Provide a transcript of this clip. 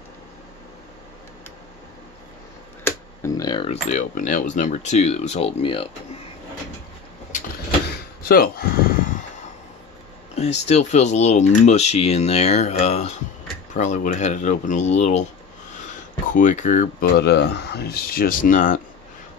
And there was the open. That was number 2 that was holding me up. So, it still feels a little mushy in there. Probably would have had it open a little quicker, but it's just not.